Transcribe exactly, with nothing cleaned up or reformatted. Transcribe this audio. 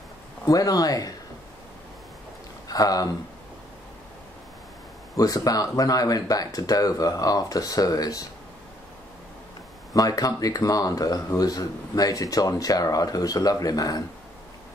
When I um, was about, when I went back to Dover after Suez, my company commander, who was Major John Gerrard, who was a lovely man,